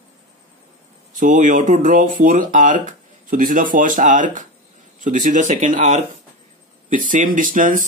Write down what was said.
So you have to draw four arc. So this is the first arc. So this is the second arc with same distance.